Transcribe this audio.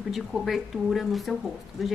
De cobertura no seu rosto. Do